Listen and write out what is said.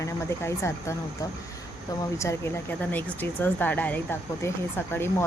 करण्यामध्ये काहीच अर्थ नव्हतं. तर मग विचार केला की आता नेक्स्ट डेचंच डायरेक्ट दाखवते. हे सकाळी.